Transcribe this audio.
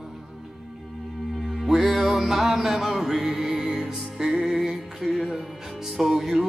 Will my memory stay clear so you